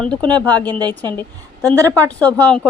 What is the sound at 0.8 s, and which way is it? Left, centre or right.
Speech, centre.